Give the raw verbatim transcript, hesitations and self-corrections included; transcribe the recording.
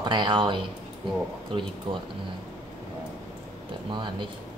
ប្រែឲ្យគ្រូយីកហ្នឹងហើយតែមកអានេះ។